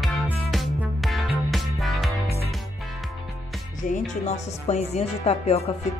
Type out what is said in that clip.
Gente, nossos pãezinhos de tapioca